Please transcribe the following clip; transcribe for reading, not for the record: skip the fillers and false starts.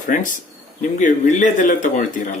Friends, ನಿಮಗೆ ವೀಳ್ಯದೆಲೆ ತಗೊಳ್ತೀರಲ್ಲ.